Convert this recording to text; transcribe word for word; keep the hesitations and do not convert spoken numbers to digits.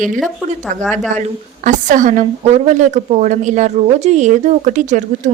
ఎల్లప్పుడూ తగాదాలు, అసహనం, ఓర్వలేకపోవడం, ఇలా రోజు ఏదో ఒకటి జరుగుతూ.